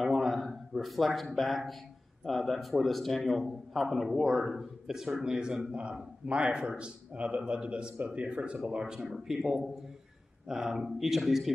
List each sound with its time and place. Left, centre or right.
0.0 s a sound: centre
2.2 s a man's voice: centre
6.2 s a man's voice: right
6.6 s speech: centre
7.2 s a man's voice: right; by 11.5 s centre